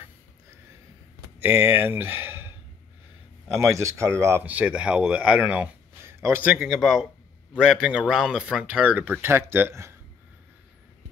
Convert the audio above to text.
And I might just cut it off and say the hell with it. I don't know. I was thinking about wrapping around the front tire to protect it.